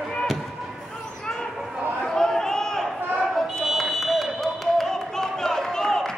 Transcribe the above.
Stop, guys, stop!